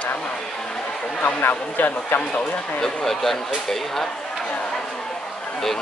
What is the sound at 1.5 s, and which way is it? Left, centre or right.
Speech, left.